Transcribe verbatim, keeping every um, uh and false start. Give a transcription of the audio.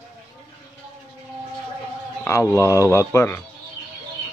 Allahu Akbar.